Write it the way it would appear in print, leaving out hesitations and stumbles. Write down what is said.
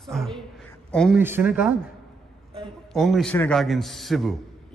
Sorry. Only synagogue? Only synagogue in Cebu.